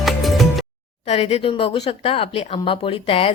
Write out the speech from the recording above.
तर इथे तुम्ही बघू शकता आपली आंबापोळी तयार.